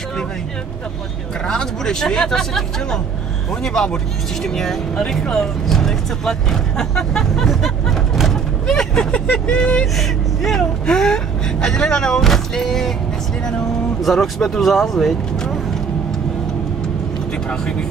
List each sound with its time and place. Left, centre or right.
1.5 s speech: centre
9.9 s speech: centre
14.0 s speech: centre
17.5 s speech: centre